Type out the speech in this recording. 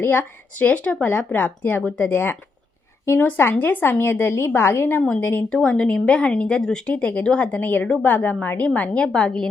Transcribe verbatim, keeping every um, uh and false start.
ಶ್ರೇಷ್ಠ ಫಲ ಪ್ರಾಪ್ತಿಯಾಗುತ್ತದೆ. ಇನ್ನು ಸಂಜೆ ಸಮಯದಲ್ಲಿ ಬಾಗಿಲಿನ ಮುಂದೆ ನಿಂತು ಒಂದು ನಿಂಬೆಹಣ್ಣಿನಿಂದ ದೃಷ್ಟಿ ತೆಗೆದು ಅದನ್ನು ಎರಡು ಭಾಗ ಮಾಡಿ ಮನೆಯ ಬಾಗಿಲಿನ.